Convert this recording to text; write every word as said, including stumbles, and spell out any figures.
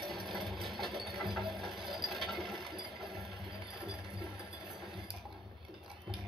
(no speech)